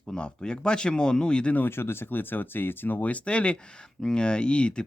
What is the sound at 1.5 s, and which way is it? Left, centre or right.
Speech, left.